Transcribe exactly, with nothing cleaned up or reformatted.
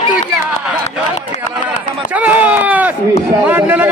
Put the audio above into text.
शाबास! मानलेलं.